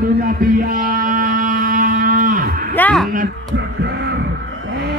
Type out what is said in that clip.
Ya.